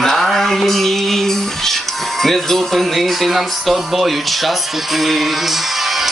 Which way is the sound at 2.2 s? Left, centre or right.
Centre.